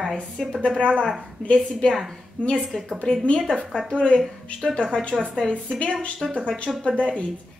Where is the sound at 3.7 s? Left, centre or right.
Centre.